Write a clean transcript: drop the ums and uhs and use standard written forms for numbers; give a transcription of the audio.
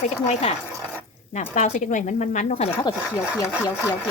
ส่จักหน่อยค่ะ น้ำเปล่าใส่จักหน่อยมันมันๆเนาะค่ะ เดี๋ยวเฮาก็สิเคี่ยวเคี่ยวเคี่ยวเคี่ยวเคี่